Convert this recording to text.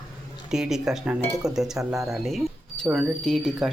Tea decoction అనేది కొద్దిగా చల్లారాలి. చూడండి, టీ డికాషన్.